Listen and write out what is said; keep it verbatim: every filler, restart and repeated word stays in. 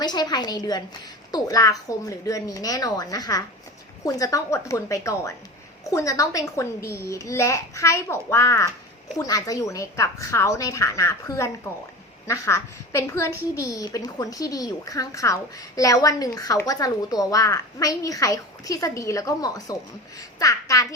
ไม่ใช่ภายในเดือนตุลาคมหรือเดือนนี้แน่นอนนะคะ คุณจะต้องอดทนไปก่อน คุณจะต้องเป็นคนดี และไพ่บอกว่า คุณอาจจะอยู่ในกับเขาในฐานะเพื่อนก่อนนะคะ เป็นเพื่อนที่ดี เป็นคนที่ดีอยู่ข้างเขา แล้ววันหนึ่งเขาก็จะรู้ตัวว่าไม่มีใครที่จะดีแล้วก็เหมาะสม จากการที่